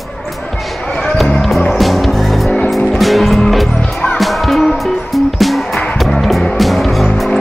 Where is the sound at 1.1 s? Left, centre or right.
Centre.